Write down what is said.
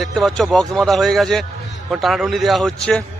দেখতে পাচ্ছ বক্স বাঁধা হয়ে গেছে, এখন টানাটুনি দেওয়া হচ্ছে।